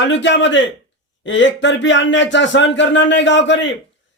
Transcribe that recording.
तालुक्यामध्ये एकतर्फी अन्यायाचा सहन करणार नाही गावकरी.